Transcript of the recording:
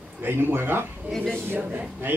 Ngai nĩ mwega. Hĩndĩ ciothe. Na.